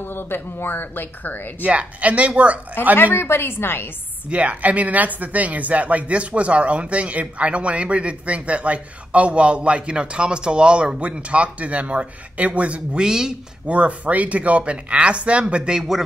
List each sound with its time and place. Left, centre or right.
0.0 s speech: left
1.6 s a woman's voice: right
3.0 s speech: left
4.3 s a woman's voice: right
13.0 s speech: centre
13.7 s a woman's voice: right